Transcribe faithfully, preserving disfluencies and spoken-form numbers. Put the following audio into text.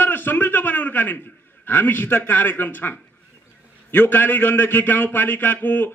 र समृद्ध बनाउनका निम्ति हामीसित कार्यक्रम छन्। यो कालीगण्डकी गाउँपालिकाको।